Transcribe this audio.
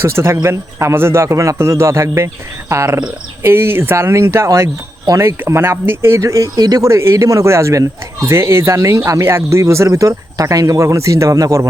সুস্থ থাকবেন, আমাদের দোয়া করবেন, আপনাদের দোয়া থাকবে। আর এই জার্নিংটা অনেক অনেক, মানে আপনি এইটা মনে করে আসবেন যে এই জার্নিং আমি 1-2 বছরের ভিতর টাকা ইনকাম করার কোনো চিন্তা ভাবনা করবো।